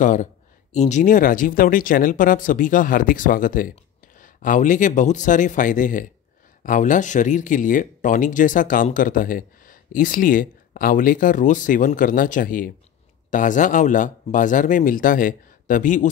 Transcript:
नमस्कार, engineer Rajiv Tawde channel पर आप सभी का हार्दिक स्वागत है। आंवले के बहुत सारे फायदे हैं। आंवला शरीर के लिए टॉनिक जैसा काम करता है, इसलिए आंवले का रोज़ सेवन करना चाहिए। ताज़ा आंवला बाज़ार में मिलता है तभी।